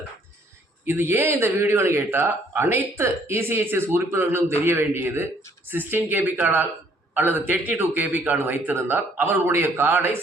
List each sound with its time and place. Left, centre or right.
0.9 s a man's voice: right